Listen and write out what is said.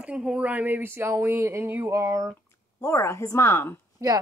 Horror, I'm ABC Halloween, and you are? Laura, his mom. Yeah.